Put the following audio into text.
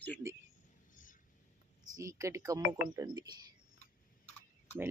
చీకటి కమ్ముకుంటుంది.